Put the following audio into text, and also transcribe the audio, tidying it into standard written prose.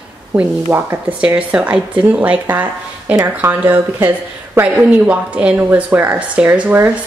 when you walk up the stairs. So I didn't like that in our condo because right when you walked in was where our stairs were.